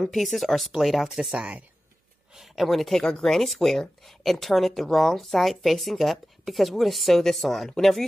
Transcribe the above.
Pieces are splayed out to the side. And we're going to take our granny square and turn it the wrong side facing up because we're going to sew this on. Whenever you